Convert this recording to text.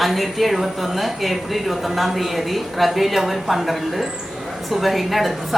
571 April 21-ാം തീയതി റബീഉൽ അവ്വൽ 12 സുബഹിന്റെ അടുത്ത്.